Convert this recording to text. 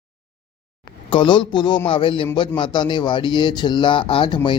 કલોલ પૂર્વમાં આવેલ લીંબચ માતાની વાડીએ છેલ્લા 8 મહિના.